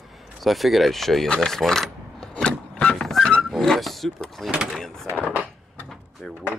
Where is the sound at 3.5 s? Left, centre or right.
Centre.